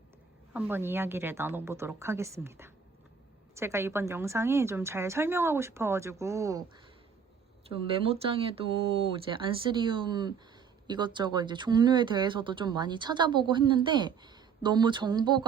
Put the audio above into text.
한번 이야기를 나눠보도록 하겠습니다. 제가 이번 영상에 좀 잘 설명하고 싶어가지고 좀 메모장에도 이제 안스리움 이것저것 이제 종류에 대해서도 좀 많이 찾아보고 했는데 너무 정보가